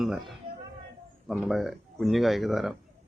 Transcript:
നമ്മുടെ കുഞ്ഞു കായിക താരം.